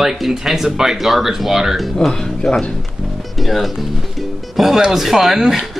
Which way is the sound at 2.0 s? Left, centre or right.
Left.